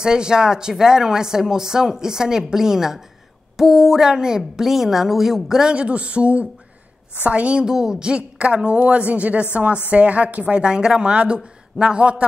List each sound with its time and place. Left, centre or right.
0.0 s a woman's voice: centre